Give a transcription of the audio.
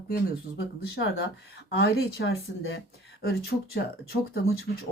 Saklayamıyorsunuz. Bakın dışarıda aile içerisinde öyle çokça çok da mıç mıç.